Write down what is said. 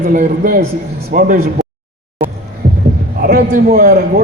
இருந்து ஃபவுண்டேஷன் 63,000 கோடி.